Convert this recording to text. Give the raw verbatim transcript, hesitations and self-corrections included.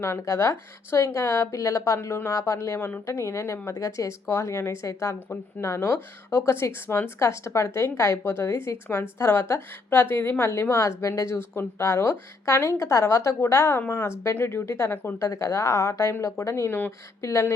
కదా. సో ఇంకా పిల్లల పనులు, నా పనులు ఏమన్నా ఉంటే నేనే నెమ్మదిగా చేసుకోవాలి అనేసి అయితే అనుకుంటున్నాను. ఒక సిక్స్ మంత్స్ కష్టపడితే ఇంకా అయిపోతుంది. సిక్స్ మంత్స్ తర్వాత ప్రతిదీ మళ్ళీ మా హస్బెండే చూసుకుంటారు. కానీ ఇంకా తర్వాత కూడా మా హస్బెండ్ డ్యూటీ తనకు ఉంటుంది కదా, ఆ టైంలో కూడా నేను పిల్లల్ని.